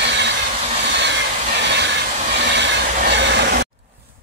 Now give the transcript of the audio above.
(no speech)